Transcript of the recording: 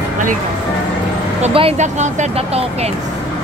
Halika. To buy the counter the tokens.